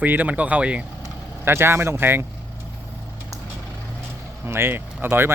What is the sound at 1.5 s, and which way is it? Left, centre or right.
Speech, right.